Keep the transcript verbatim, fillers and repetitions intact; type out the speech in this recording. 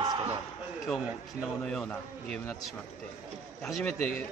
ですけど、今日も昨日のようなゲームになってしまって、初めて。